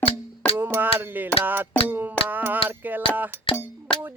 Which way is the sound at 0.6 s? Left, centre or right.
Right.